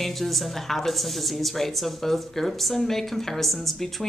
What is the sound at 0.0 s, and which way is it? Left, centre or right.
A woman's voice, centre.